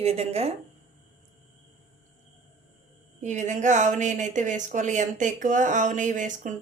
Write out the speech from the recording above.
ఈ విధంగా ఆవు నెయ్యిని అయితే వేసుకోవాలి. ఎంత ఎక్కువ ఆవు నెయ్యి వేసుకుంటే.